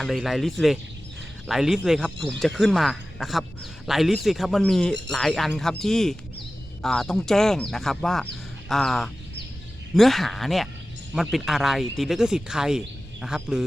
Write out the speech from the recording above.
เลยหลาย list เลย หลาย list เลยครับผมจะขึ้นมานะครับ หลาย list สิครับมันมีหลายอันครับที่ ต้องแจ้งนะครับว่า เนื้อหาเนี่ยมันเป็นอะไรติดลิขสิทธิ์ใครนะครับหรือ